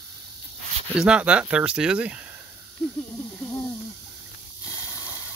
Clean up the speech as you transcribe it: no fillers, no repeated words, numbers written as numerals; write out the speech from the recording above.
He's not that thirsty, is he?